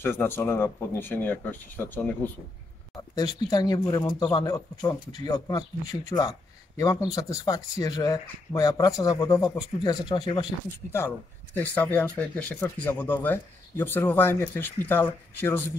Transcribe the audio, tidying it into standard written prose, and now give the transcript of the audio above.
Przeznaczone na podniesienie jakości świadczonych usług. Ten szpital nie był remontowany od początku, czyli od ponad 50 lat. Ja mam tą satysfakcję, że moja praca zawodowa po studiach zaczęła się właśnie w tym szpitalu. Tutaj stawiałem swoje pierwsze kroki zawodowe i obserwowałem, jak ten szpital się rozwija.